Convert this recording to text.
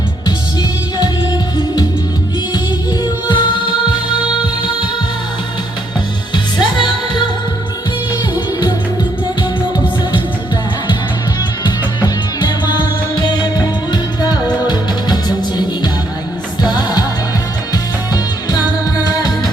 그 시절이 그리워. 사랑도 미움도 그때가 또 없어지지만 내 마음에 불타오르는 그 청춘이 남아있어. 나는 나를.